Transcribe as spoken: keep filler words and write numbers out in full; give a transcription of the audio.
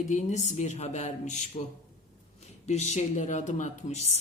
Beklediğiniz bir habermiş bu. Bir şeylere adım atmışsınız.